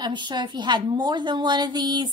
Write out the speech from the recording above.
I'm sure if you had more than one of these,